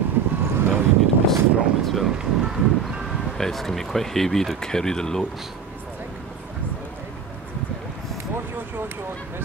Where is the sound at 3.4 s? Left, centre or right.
Centre.